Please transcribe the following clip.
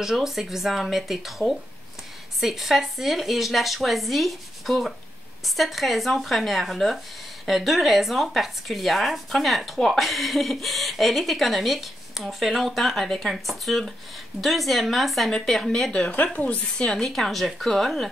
Toujours, c'est que vous en mettez trop. C'est facile et je la choisis pour cette raison première-là. Deux raisons particulières. Première, trois. Elle est économique. On fait longtemps avec un petit tube. Deuxièmement, ça me permet de repositionner quand je colle.